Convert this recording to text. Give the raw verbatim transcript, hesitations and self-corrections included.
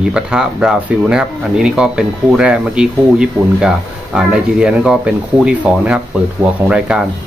ปะทะบราซิลนะครับ อันนี้นี่ก็เป็นคู่แรกเมื่อกี้คู่ญี่ปุ่นกับไนจีเรียนั่นก็เป็นคู่ที่สองนะครับ เปิดหัวของรายการ